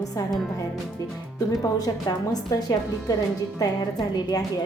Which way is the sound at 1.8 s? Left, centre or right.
Left.